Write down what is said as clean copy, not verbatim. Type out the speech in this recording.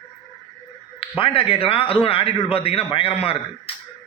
பாயிண்டாக கேட்குறான். அதுவும் ஆட்டிடியூட் பார்த்தீங்கன்னா பயங்கரமாக இருக்குது.